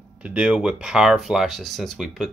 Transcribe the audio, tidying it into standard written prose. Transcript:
to deal with power flashes since we put